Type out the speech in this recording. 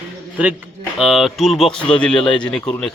तर एक टूल बॉक्ससुद्धा दिलेला आहे, जेणेकरून एक.